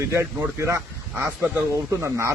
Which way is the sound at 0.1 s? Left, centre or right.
Right.